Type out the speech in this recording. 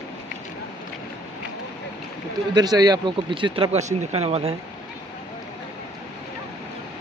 तो उधर से ही आप लोग को पीछे तरफ का सीन दिखाने वाला है।